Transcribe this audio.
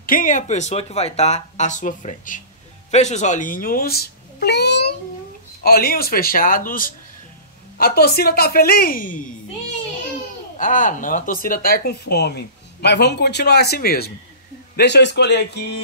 Quem é a pessoa que vai estar à sua frente? Fecha os olhinhos. Plim! Olhinhos fechados. A torcida tá feliz? Sim! Ah, não, a torcida tá com fome. Mas vamos continuar assim mesmo. Deixa eu escolher aqui.